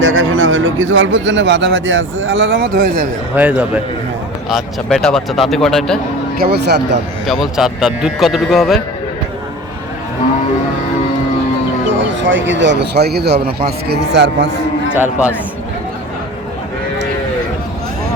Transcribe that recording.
দেখাশোনা হলো, কিছু অল্পের জন্য বাধা বাধি আছে, আল্লাহর রহমত হয়ে যাবে। হয়ে যাবে। আচ্ছা, বেটা বাচ্চা, দাঁতে কটা এটা? কেবল চার দাঁত। কেবল চার দাঁত। দুধ কতটুকু হবে? 6 কেজি হবে, 6 কেজি হবে না, 5 কেজি, 4-5। 4-5।